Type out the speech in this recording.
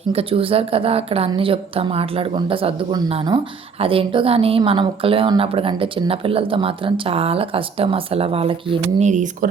ఇంకా చూసారు కదా, అక్కడ అన్నీ చెప్తా మాట్లాడుకుంటా సర్దుకుంటున్నాను. అదేంటో కానీ మనం ఒక్కలమే ఉన్నప్పుడు కంటే చిన్నపిల్లలతో మాత్రం చాలా కష్టం అసలు. వాళ్ళకి ఎన్ని తీసుకుని.